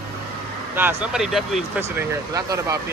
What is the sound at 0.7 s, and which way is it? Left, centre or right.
Speech, centre.